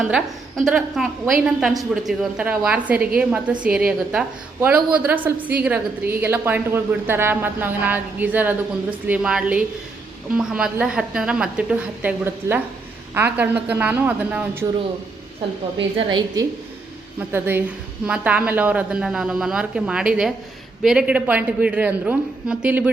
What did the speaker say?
ಅಂದ್ರೆ ಒಂಥರ ವೈನ್ ಅಂತ ಅನ್ಸ್ಬಿಡ್ತಿದ್ವು, ಒಂಥರ ವಾರ ಸೇರಿಗೆ ಮತ್ತು ಸೇರಿ ಆಗುತ್ತೆ. ಒಳಗೆ ಹೋದ್ರೆ ಸ್ವಲ್ಪ ಸೀಗ್ರಾಗುತ್ತೆ ರೀ. ಈಗೆಲ್ಲ ಪಾಯಿಂಟ್ಗಳು ಬಿಡ್ತಾರೆ, ಮತ್ತು ನಾವು ನಾ ಗೀಝರ್ ಅದು ಕುಂದ್ರಿಸ್ಲಿ ಮಾಡಲಿ, ಮೊದ್ಲು ಹತ್ತಿ ಅಂದ್ರೆ ಮತ್ತಿಟ್ಟು ಹತ್ತಿ ಆಗಿಬಿಡುತ್ತಲ್ಲ. ಆ ಕಾರಣಕ್ಕೆ ನಾನು ಅದನ್ನು ಒಂಚೂರು ಸ್ವಲ್ಪ ಬೇಜಾರು ಐತಿ. ಮತ್ತು ಅದು ಮತ್ತು ಆಮೇಲೆ ಅವ್ರು ಅದನ್ನು ನಾನು ಮನವರಿಕೆ ಮಾಡಿದೆ, ಬೇರೆ ಕಡೆ ಪಾಯಿಂಟ್ ಬಿಡಿರಿ ಅಂದರು. ಮತ್ತು ಇಲ್ಲಿ.